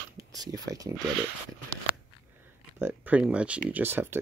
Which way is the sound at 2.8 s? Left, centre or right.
Centre.